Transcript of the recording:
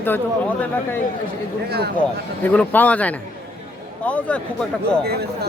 হয়তো। আমাদের এলাকায় এই গরুগুলো কম। এগুলো পাওয়া যায় না। পাওয়া যায় খুব একটা কম।